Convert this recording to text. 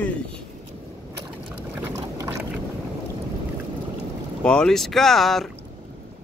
Police car.